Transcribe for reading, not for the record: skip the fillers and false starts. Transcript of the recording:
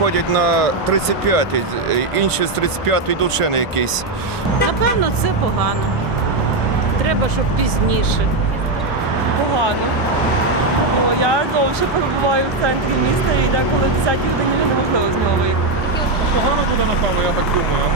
Ходять на 35-й, інші з 35-ї йдуть ще на якийсь. Напевно, це погано. Треба, щоб пізніше. Погано. Бо я довше перебуваю в центрі міста і деколи в 10 годині вже неможливо з нього вийти. Погано буде, напевно, я так думаю.